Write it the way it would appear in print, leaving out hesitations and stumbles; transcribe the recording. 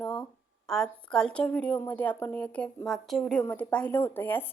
आज कालच्या व्हिडिओमध्ये आपण एका मागच्या व्हिडिओमध्ये पाहिलं होतं ह्याच.